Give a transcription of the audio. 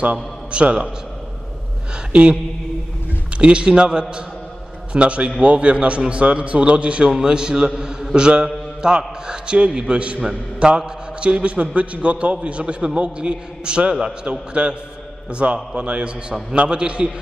przelać. I jeśli nawet w naszej głowie, w naszym sercu rodzi się myśl, że tak, chcielibyśmy być gotowi, żebyśmy mogli przelać tę krew za Pana Jezusa. Nawet jeśli